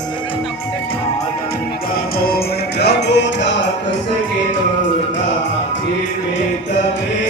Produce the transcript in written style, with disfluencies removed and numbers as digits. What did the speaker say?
ఆనందము ప్రభు నాకొసగెను నా జీవితమే.